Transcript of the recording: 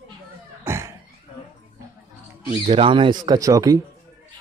ग्राम है इसका चौकी।